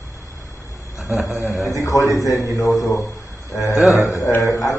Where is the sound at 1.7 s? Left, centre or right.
Left.